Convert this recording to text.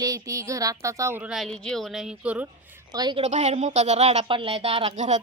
ती घर आत्ताच आवरून आली, जेवणही करून. बघा इकडं बाहेर मुलकाचा राडा पडलाय दारा घरात.